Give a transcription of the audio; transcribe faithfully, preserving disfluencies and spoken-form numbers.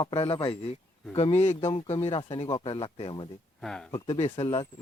वापरायला पाहिजे. कमी, एकदम कमी रासायनिक वापरायला लागतं यामध्ये. हा. फक्त बेसललाच.